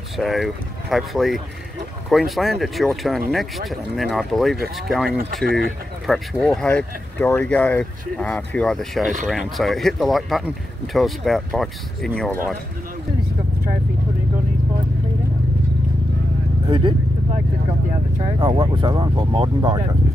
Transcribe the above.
So hopefully Queensland, it's your turn next, and then I believe it's going to perhaps Wauchope, Dorrigo, a few other shows around. So hit the like button and tell us about bikes in your life. As soon as he got the trophy, put it on his bike and cleared out. Who did? The bloke that got the other trophy. Oh, what was that one for? Modern biker.